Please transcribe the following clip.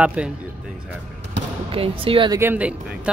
Happen. Yeah, things happen. Okay, see you at the game then. Thank you.